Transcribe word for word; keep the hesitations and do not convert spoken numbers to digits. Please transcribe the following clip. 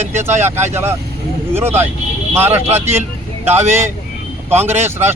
जनतेचा या कायद्याला विरोध आहे. महाराष्ट्रातील डावे, काँग्रेस, राष्ट्र.